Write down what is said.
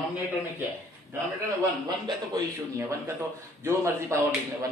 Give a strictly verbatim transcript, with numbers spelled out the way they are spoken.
Denominator में क्या है? डिनोमिनेटर में वन, वन का तो कोई इशू नहीं है, वन का तो जो मर्जी पावर लिख लें, वन।